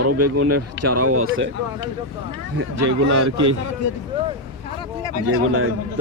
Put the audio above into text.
বড় বেগুনের চারাও আছে, যেগুলো আর কি, যেগুলো একদম।